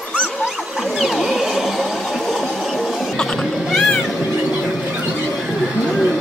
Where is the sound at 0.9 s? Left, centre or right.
Centre.